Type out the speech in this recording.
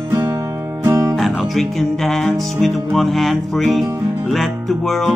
And I'll drink and dance with one hand free. Let the world.